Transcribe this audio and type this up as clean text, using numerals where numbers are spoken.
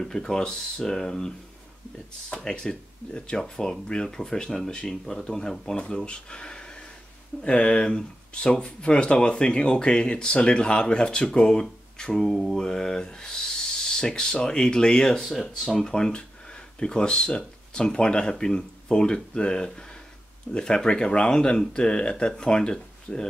Because it's actually a job for a real professional machine, but I don't have one of those. So first I was thinking, okay, it's a little hard. We have to go through 6 or 8 layers at some point, because at some point I have been folded the fabric around, and at that point it